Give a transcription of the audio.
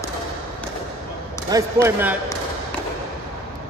Nice point, Matt.